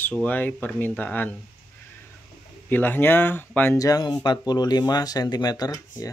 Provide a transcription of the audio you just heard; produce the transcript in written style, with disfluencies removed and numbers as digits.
Sesuai permintaan. Bilahnya panjang 45 cm ya.